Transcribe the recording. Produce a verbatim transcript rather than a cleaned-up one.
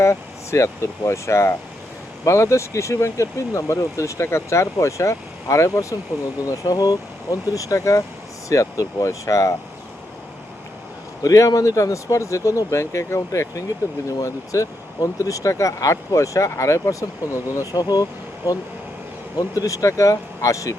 ছিয়াত্তর পয়সা। বাংলাদেশ কৃষি ব্যাংকের পিন নাম্বারে উনত্রিশ টাকা চার পয়সা, আড়াই পার্সেন্ট প্রণোদনা সহ উনত্রিশ টাকা ছিয়াত্তর পয়সা। রিয়া মানি ট্রান্সফার যে কোনো ব্যাংক অ্যাকাউন্টে এক রিঙ্গিতের বিনিময়ে দিচ্ছে উনত্রিশ টাকা আট পয়সা, আড়াই পার্সেন্ট প্রণোদনা সহ উনত্রিশ টাকা আশি।